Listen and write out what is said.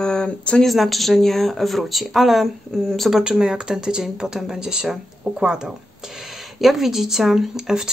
Co nie znaczy, że nie wróci, ale zobaczymy, jak ten tydzień potem będzie się układał. Jak widzicie, w